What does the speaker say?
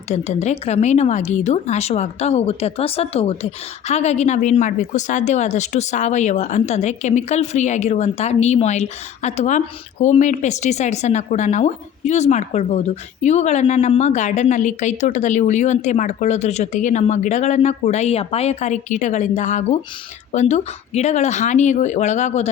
ಅಂತಂದರೆ ಕ್ರಮೇಣವಾಗಿ ಇದು ನಾಶವಾಗ್ತಾ ಹೋಗುತ್ತೆ ಅಥವಾ ಸತ್ತು ಹೋಗುತ್ತೆ. ಹಾಗಾಗಿ ನಾವೇನು ಮಾಡಬೇಕು, ಸಾಧ್ಯವಾದಷ್ಟು ಸಾವಯವ ಅಂತಂದರೆ ಕೆಮಿಕಲ್ ಫ್ರೀ ಆಗಿರುವಂಥ ನೀಮ್ ಆಯಿಲ್ ಅಥವಾ ಹೋಮ್ ಮೇಡ್ ಪೆಸ್ಟಿಸೈಡ್ಸನ್ನು ಕೂಡ ನಾವು ಯೂಸ್ ಮಾಡ್ಕೊಳ್ಬೋದು. ಇವುಗಳನ್ನು ನಮ್ಮ ಗಾರ್ಡನ್ನಲ್ಲಿ, ಕೈತೋಟದಲ್ಲಿ ಉಳಿಯುವಂತೆ ಮಾಡ್ಕೊಳ್ಳೋದ್ರ ಜೊತೆಗೆ ನಮ್ಮ ಗಿಡಗಳನ್ನು ಕೂಡ ಈ ಅಪಾಯಕಾರಿ ಕೀಟಗಳಿಂದ ಹಾಗೂ ಒಂದು ಗಿಡಗಳ ಹಾನಿಗೆ ಒಳಗಾಗೋದನ್ನು.